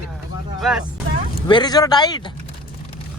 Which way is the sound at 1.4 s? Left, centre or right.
Centre.